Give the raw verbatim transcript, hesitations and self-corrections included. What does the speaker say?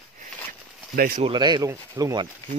ได้สูตรแล้วได้ลุงลุงหนวด